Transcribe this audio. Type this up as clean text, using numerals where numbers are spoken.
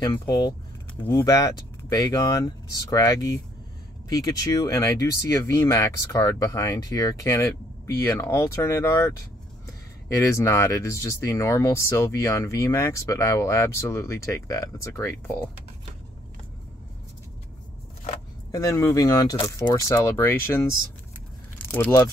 Tympole, Woobat, Bagon, Scraggy, Pikachu, and I do see a VMAX card behind here. Can it be an alternate art? It is not. It is just the normal Sylveon VMAX, but I will absolutely take that. That's a great pull. And then moving on to the four celebrations. Would love